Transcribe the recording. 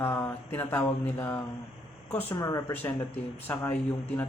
Tinatawag nilang customer representative saka yung tinatawag